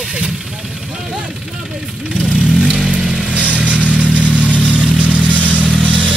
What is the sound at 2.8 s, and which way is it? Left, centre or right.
Vehicle, right.